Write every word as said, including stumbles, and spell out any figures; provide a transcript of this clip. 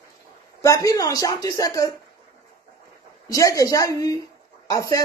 Papy Longchamp, tu sais que j'ai déjà eu à faire.